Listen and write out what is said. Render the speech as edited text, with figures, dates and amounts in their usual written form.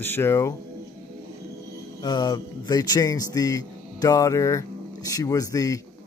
The show. They changed the daughter. She was the